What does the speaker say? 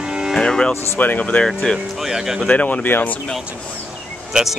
And everybody else is sweating over there too. Oh yeah, I got. But they don't want to be on. Some melting going on. That's